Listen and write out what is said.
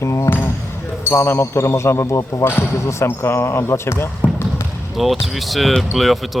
Planem, o którym można by było powalczyć, jest ósemka, a dla Ciebie? No oczywiście play-offy to